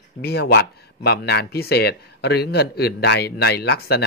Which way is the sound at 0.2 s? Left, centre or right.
Left.